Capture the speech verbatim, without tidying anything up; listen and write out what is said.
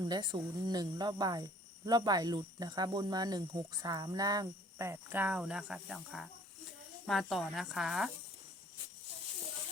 และศูนย์หนึ่งรอบบ่ายรอบบ่ายหลุดนะคะ บนมาหนึ่งหกสามล่างแปดเก้านะคะพี่น้องคะ มาต่อนะคะ